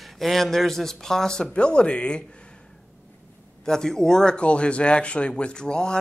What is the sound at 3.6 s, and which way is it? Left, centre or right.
Speech, centre.